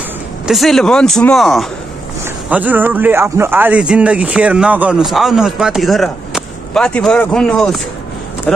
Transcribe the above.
त्यसैले भन्छु म, हजुरहरूले आफ्नो आधी जिन्दगी खेर नगर्नुहोस्। आउनुहोस् पाथीभरा, पाथी भएर घुम्नुहोस्।